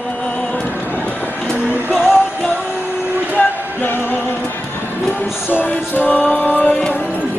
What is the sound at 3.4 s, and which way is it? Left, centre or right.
Music, left.